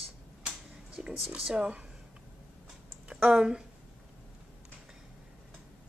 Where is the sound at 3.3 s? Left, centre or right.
Centre.